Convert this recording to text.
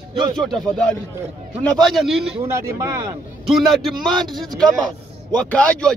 Hiyo sio tafadhali. Tunafanya nini? Tuna demand. Tuna demand sisi kama wakaaji wa.